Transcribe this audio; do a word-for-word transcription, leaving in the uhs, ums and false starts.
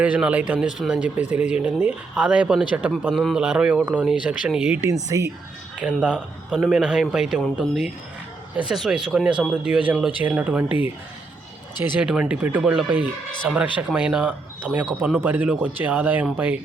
ప్రయోజనాలు అయితే అందిస్తుందని చెప్పేసి తెలియజేయండి. ఆదాయ పన్ను చట్టం పంతొమ్మిది వందల అరవై ఒకటిలోని section eighteen C క్రింద పన్ను మినహాయింపు అయితే ఉంటుంది. ఎస్ఎస్వై సుకన్య సమృద్ధి యోజనలో చేరినటువంటి చేసేటువంటి పెట్టుబడులపై సంరక్షకమైన తమ యొక్క పన్ను పరిధిలోకి వచ్చే ఆదాయంపై.